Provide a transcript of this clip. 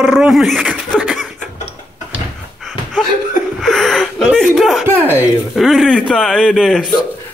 Rumi. No mitä? Päivä. Yritä edes.